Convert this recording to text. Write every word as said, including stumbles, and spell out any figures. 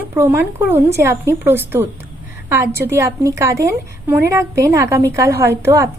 প্রমাণ করুন যে আপনি প্রস্তুত। আজ যদি আপনি কাঁদেন, মনে রাখবেন আগামীকাল হয়তো আপনি।